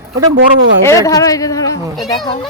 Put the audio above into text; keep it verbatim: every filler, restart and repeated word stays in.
ওটা বড় বাবা। এটা ধরো, এটা ধরো, এটা দেখো।